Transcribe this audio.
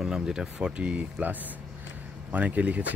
বললাম যেটা 40+। অনেকে লিখেছে।